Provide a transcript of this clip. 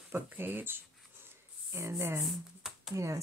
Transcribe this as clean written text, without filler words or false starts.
book page. And then, you know,